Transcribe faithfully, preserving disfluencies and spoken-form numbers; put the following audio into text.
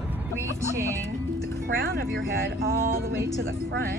Reaching the crown of your head all the way to the front.